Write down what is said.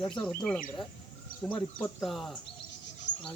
2017 ಅಂದರೆ ಸುಮಾರು 20.